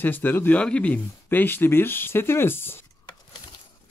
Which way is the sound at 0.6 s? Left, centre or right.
Centre.